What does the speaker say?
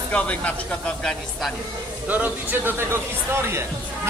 Wojskowych na przykład w Afganistanie. Dorobicie do tego historię.